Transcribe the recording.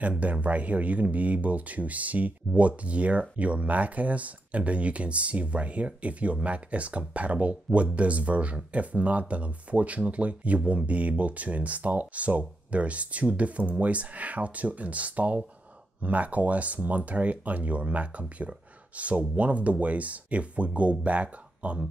And then right here, you're going to be able to see what year your Mac is. And then you can see right here if your Mac is compatible with this version. If not, then unfortunately, you won't be able to install. So there's two different ways how to install macOS Monterey on your Mac computer. So one of the ways, if we go back on